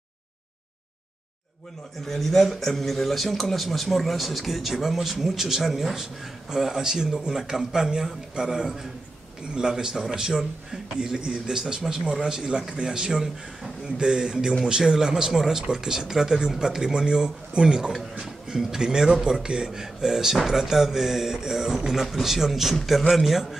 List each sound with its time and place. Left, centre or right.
2.0 s a man's voice: centre; by 11.5 s right
11.5 s speech: centre
12.1 s a man's voice: right
19.7 s speech: centre